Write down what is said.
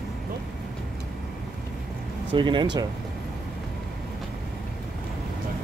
No. So you can enter.